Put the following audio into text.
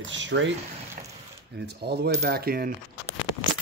It's straight and it's all the way back in.